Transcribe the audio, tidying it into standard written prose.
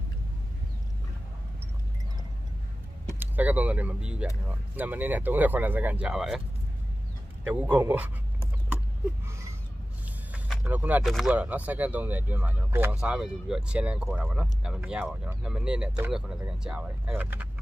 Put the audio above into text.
စက္ကန့်30နဲ့မပြီးဘူးဗျ။ကျွန်တော်2မိနစ်နဲ့38စက္ကန့်ကြာပါတယ်တဘူးကုန်ပေါ့။ကျွန်တော်ခုနတဘူးကတော့နော်စက္ကန့်30အတွင်းမှာကျွန်တော်ကိုအောင်စားမယ်ဆိုပြီးတော့ challenge ခေါ်တာပေါ့နော်ဒါပေမဲ့မရပါဘူး။ကျွန်တော်2မိနစ်နဲ့38စက္ကန့်ကြာပါတယ်အဲ့တော့။